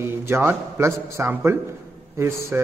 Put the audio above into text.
Jar plus sample is